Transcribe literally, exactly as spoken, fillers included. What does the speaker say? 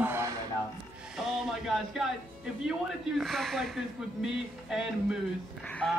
Right now. Oh my gosh, guys, if you want to do stuff like this with me and Moose, uh,